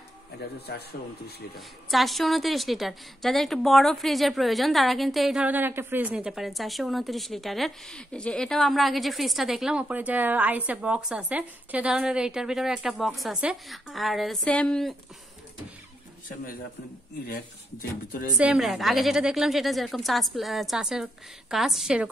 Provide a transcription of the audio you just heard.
এটা হচ্ছে 429 litre. 429 litre. যাদের একটু বড় ফ্রিজের প্রয়োজন তারা কিন্তু এই ধরনের একটা ফ্রিজ নিতে পারেন 429 লিটারের। যে এটাও আমরা আগে যে ফ্রিজটা দেখলাম, ওপরে যে আইসের বক্স আছে সে ধরনের এইটার ভিতরে একটা বক্স আছে। আর সেম আপনি র্যাক যে ভিতরে সেম র্যাক, আগে যেটা দেখলাম সেটা যেরকম চাষের কাজ সেরকম।